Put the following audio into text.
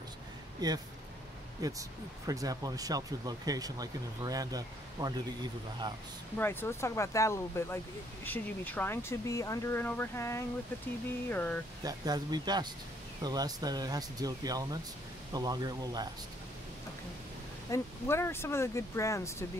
If it's, for example, in a sheltered location, like in a veranda or under the eave of a house. Right, so let's talk about that a little bit. Like, should you be trying to be under an overhang with the TV, or? That would be best. The less that it has to deal with the elements, the longer it will last. Okay. And what are some of the good brands to be